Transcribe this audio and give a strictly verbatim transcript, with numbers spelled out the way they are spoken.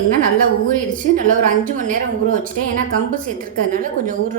நல்லா ஊறிடுச்சு. நல்லா ஒரு அஞ்சு மணி நேரம் ஊற வச்சுட்டேன். ஏன்னா கம்பு சேர்த்துருக்கிறதுனால கொஞ்சம் ஊற.